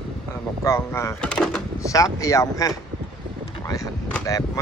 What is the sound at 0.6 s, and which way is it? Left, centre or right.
Speech, centre.